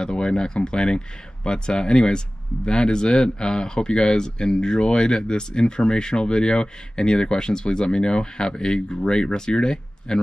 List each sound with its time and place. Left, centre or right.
0.0 s speech: left